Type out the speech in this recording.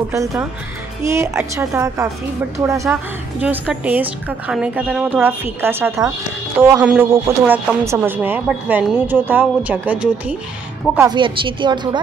Hotel था, ये अच्छा था काफ़ी, बट थोड़ा सा जो इसका टेस्ट का खाने का था ना वो थोड़ा फीका सा था, तो हम लोगों को थोड़ा कम समझ में आया। बट वेन्यू जो था, वो जगह जो थी वो काफ़ी अच्छी थी और थोड़ा।